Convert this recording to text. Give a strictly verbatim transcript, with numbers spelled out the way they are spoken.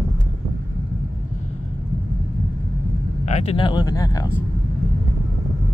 I did not live in that house.